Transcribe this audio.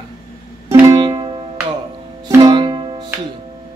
1、2、3、4。